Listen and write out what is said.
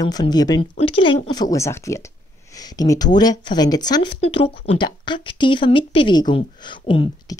Von Wirbeln und Gelenken verursacht wird. Die Methode verwendet sanften Druck unter aktiver Mitbewegung, um die